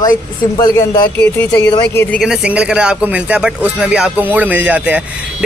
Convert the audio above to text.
भाई सिंपल के अंदर K3 चाहिए तो भाई K3 के अंदर सिंगल कलर आपको मिलता है, बट उसमें भी आपको मोड मिल जाते हैं।